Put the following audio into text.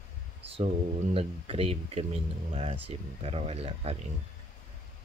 So, nag-crave kami ng maasim pero wala kaming.